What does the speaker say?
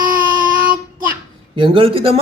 ಹೆಂಗ್ ಅಳ್ತಿದ್ದಮ್ಮ?